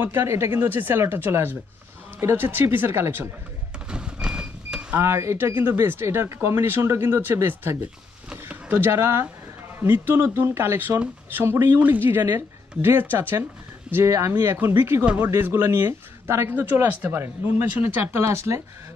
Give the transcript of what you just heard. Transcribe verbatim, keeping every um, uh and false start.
চমৎকার। এটা কিন্তু হচ্ছে স্যালোয়ারটা চলে আসবে। এটা হচ্ছে থ্রি পিসের কালেকশন, আর এটা কিন্তু বেস্ট, এটার কম্বিনেশনটা কিন্তু হচ্ছে বেস্ট থাকবে। তো যারা নিত্য নতুন কালেকশন সম্পূর্ণ ইউনিক ডিজাইনের ড্রেস চাচ্ছেন যে আমি এখন বিক্রি করব ড্রেসগুলো নিয়ে, তারা কিন্তু চলে আসতে পারেন নুন ম্যানশনের চারতলা আসলে।